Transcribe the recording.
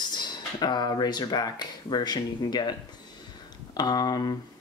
Razorback version you can get.